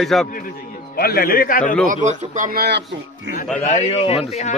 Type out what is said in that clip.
साहब सब लोग बहुत बहुत शुभकामनाएं आपको। बधाई हो।